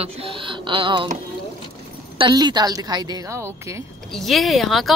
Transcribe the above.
तल्ली ताल दिखाई देगा। ओके, ये है यहाँ का।